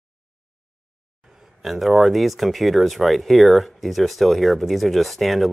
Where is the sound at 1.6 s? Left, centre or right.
Centre.